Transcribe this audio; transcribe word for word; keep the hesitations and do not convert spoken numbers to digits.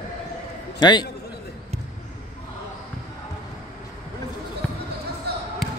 에이.